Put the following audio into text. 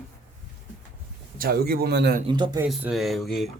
자, 여기 보면은 인터페이스에 여기.